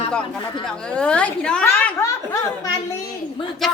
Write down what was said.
กล่องกันเนาะพี่น้องเอ้ยพี่น้อง มาลี มือ